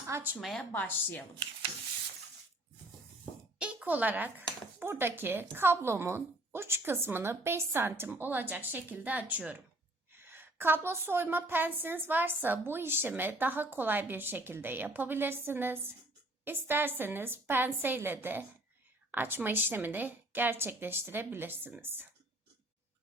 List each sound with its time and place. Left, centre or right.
0.1 s speech: right
0.6 s a woman's voice: left
3.6 s a woman's voice: centre